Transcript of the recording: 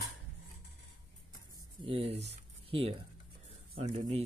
Is here underneath.